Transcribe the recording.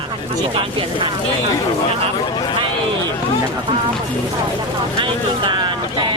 มีการเปลี่ยนสถานที่อยู่นะครับ ให้ นี่นะครับคุณพิงกี้ ให้มีการแจ้ง